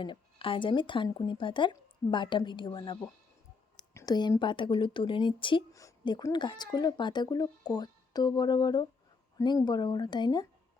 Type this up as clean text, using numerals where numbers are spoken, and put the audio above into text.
আজ আমি থানকুনি পাতার বাটা ভিডিও বানাবো। তো এই আমি পাতাগুলো তুলে নিচ্ছি। দেখুন গাছগুলো, পাতাগুলো কত বড় বড়, অনেক বড় বড়, তাই না?